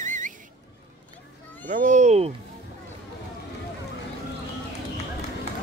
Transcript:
Bravo!